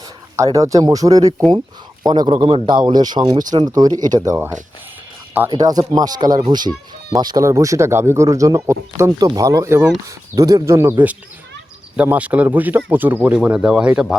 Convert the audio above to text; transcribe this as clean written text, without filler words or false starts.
আর এটা হচ্ছে মসুরেরই কোন অনেক রকমের ডাউলের সংমিশ্রণ তৈরি, এটা দেওয়া হয়। আর এটা আছে মাসকালার ভুসি। মাসকালার ভুসিটা গাভী গরুর জন্য অত্যন্ত ভালো এবং দুধের জন্য বেস্ট। এটা মাসকালার ভুসিটা প্রচুর পরিমাণে দেওয়া হয়। এটা।